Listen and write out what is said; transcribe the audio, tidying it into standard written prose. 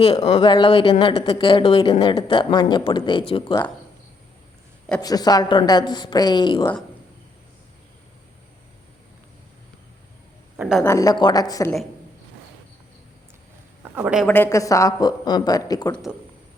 വെള്ളം വരുന്നിടത്ത്, കേട് വരുന്നിടത്ത് മഞ്ഞപ്പൊടി തേച്ച് വെക്കുക. എപ്സം സാൾട്ടുണ്ട്, അത് സ്പ്രേ ചെയ്യുക. കണ്ടോ, നല്ല കോഡക്സ് അല്ലേ? അവിടെ ഇവിടെയൊക്കെ സാഫ് പുരട്ടി കൊടുത്തു.